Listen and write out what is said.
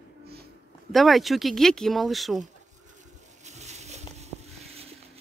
Давай чуки-геки и малышу.